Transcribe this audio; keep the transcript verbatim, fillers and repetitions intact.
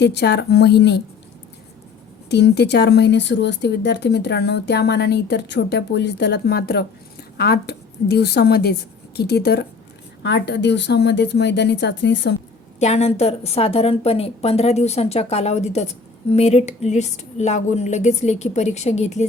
ते चार महिने तीन ते चार महिने सुरू असते विद्यार्थी मित्रांनो. त्या मानाने इतर छोट्या पोलीस दलात मात्र आठ दिवसामध्येच, किती तर आठ दिवसामध्येच मैदानी चाचणी संप त्यानंतर साधारणपणे पंधरा दिवसांच्या कालावधीतच मेरिट लिस्ट लागून लगेच लेखी परीक्षा घेतली.